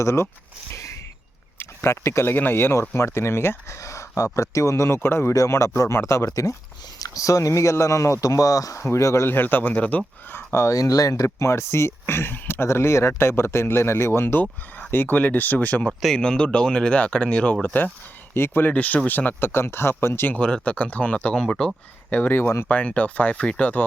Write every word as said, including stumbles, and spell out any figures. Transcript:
ಅದರಲ್ಲೂ ಪ್ರಾಕ್ಟಿಕಲಾಗಿ ನಾನು ಏನು ವರ್ಕ್ ಮಾಡ್ತೀನಿ ನಿಮಗೆ ಪ್ರತಿಯೊಂದೂ ಕೂಡ ವೀಡಿಯೋ ಮಾಡಿ ಅಪ್ಲೋಡ್ ಮಾಡ್ತಾ ಬರ್ತೀನಿ. ಸೊ ನಿಮಗೆಲ್ಲ ನಾನು ತುಂಬ ವೀಡಿಯೋಗಳಲ್ಲಿ ಹೇಳ್ತಾ ಬಂದಿರೋದು, ಇನ್ಲೈನ್ ಡ್ರಿಪ್ ಮಾಡಿಸಿ. ಅದರಲ್ಲಿ ಎರಡು ಟೈಪ್ ಬರುತ್ತೆ ಇನ್ಲೈನಲ್ಲಿ. ಒಂದು ಈಕ್ವಲಿ ಡಿಸ್ಟ್ರಿಬ್ಯೂಷನ್ ಬರುತ್ತೆ, ಇನ್ನೊಂದು ಡೌನಲ್ಲಿದೆ ಆ ಕಡೆ ನೀರು ಹೋಗ್ಬಿಡುತ್ತೆ. Equally distribution ಆಗ್ತಕ್ಕಂತಹ punching hole ಇರ್ತಕ್ಕಂಥವನ್ನ ತೊಗೊಂಬಿಟ್ಟು every one point five feet ಅಥವಾ.